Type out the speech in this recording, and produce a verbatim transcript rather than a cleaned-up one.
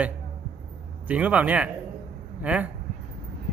จริงหรือเปล่าเนี่ย ฮะ